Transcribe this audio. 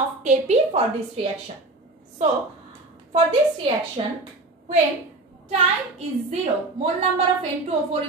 Of Kp for this reaction. So for this reaction, when time is 0, mole number of N2O4